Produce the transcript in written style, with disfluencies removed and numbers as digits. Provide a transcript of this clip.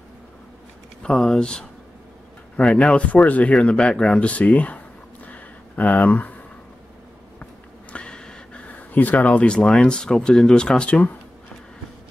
Pause. Alright, now with Fourze here in the background to see, he's got all these lines sculpted into his costume.